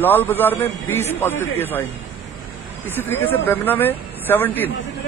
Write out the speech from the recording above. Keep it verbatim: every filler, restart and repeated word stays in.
लाल बाजार में बीस पॉजिटिव केस आए हैं। इसी तरीके से बेमना में सत्रह।